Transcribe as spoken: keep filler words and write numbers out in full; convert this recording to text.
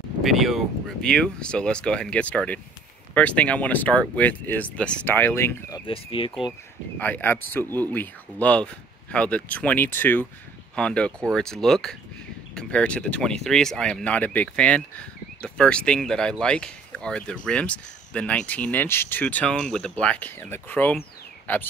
Video review. So let's go ahead and get started. First thing I want to start with is the styling of this vehicle. I absolutely love how the twenty-two Honda Accords look compared to the twenty-threes. I am not a big fan. The first thing that I like are the rims, the nineteen inch two-tone with the black and the chrome. Absolutely.